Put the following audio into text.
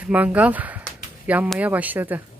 Mangal yanmaya başladı.